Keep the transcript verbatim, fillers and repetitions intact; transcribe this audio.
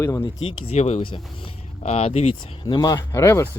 Вони тільки з'явилися. А, дивіться, нема реверсу.